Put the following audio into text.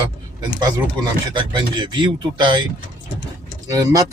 Ten pas ruchu nam się tak będzie wił tutaj. Ma